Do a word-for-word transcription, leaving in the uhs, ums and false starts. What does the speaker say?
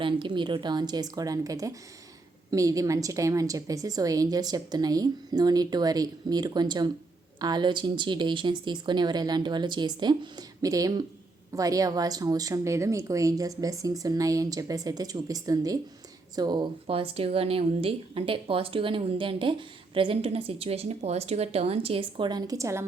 మీరు టర్న్ చేసుకోవడానికైతే మీ ఇది మంచి టైం అని చెప్పేసి సో ఏంజల్స్ చెప్తున్నాయి. No need to worry. మీరు కొంచెం ఆలోచించి డెసిషన్స్ తీసుకొని ఎవరు ఎలాంటి వాళ్ళు చేస్తే మీరు ఏం వరి అవ్వాల్సిన అవసరం లేదు, మీకు ఏంజల్స్ బ్లెస్సింగ్స్ ఉన్నాయి అని చెప్పేసి అయితే చూపిస్తుంది. సో పాజిటివ్గానే ఉంది అంటే పాజిటివ్గానే ఉంది అంటే ప్రజెంట్ ఉన్న సిచ్యువేషన్ పాజిటివ్గా టర్న్ చేసుకోవడానికి చాలా.